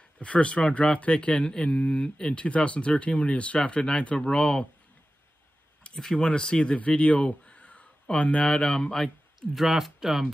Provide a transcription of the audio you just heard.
The first round draft pick in 2013 when he was drafted 9th overall. If you want to see the video on that, I draft.